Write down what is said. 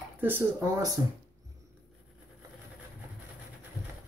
This is awesome.